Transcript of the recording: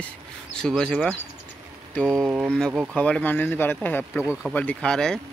सुबह सुबह। तो मेरे को खबर मानने नहीं पा रहा था, आप लोग को खबर दिखा रहे हैं।